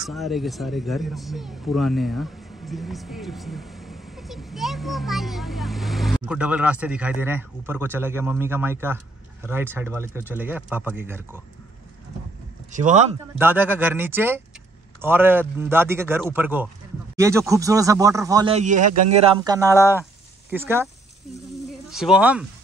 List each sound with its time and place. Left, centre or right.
0.0 s speech: centre
12.7 s speech: right
13.4 s speech: centre; by 19.3 s right
19.4 s speech: centre
21.9 s speech: centre